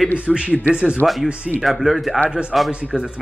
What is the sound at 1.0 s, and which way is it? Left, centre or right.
Speech, centre.